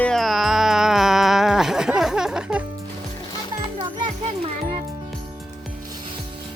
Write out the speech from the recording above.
ตอนดอกแรกแข้งหมานะครับ